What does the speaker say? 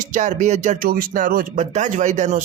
4/2024ના રોજ બધા જ વાયદાનો.